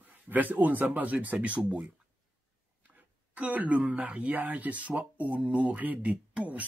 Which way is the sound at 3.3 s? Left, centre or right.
Right.